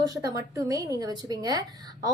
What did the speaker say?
சந்தோஷத்தை மட்டுமே நீங்க வச்சுப்பீங்க.